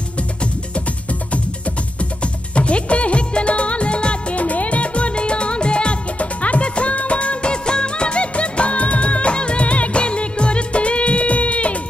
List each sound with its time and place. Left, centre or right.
2.5 s music of bollywood: left